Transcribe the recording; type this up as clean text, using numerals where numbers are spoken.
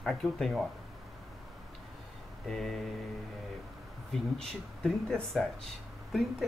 Aqui eu tenho, ó, 20, 37.